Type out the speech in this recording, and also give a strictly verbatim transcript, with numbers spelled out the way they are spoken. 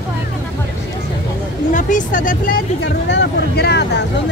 Una pista de atlética rodeada por gradas, donde